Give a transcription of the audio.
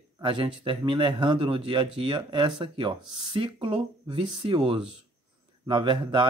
A gente termina errando no dia a dia, é essa aqui, ó, ciclo vicioso. Na verdade,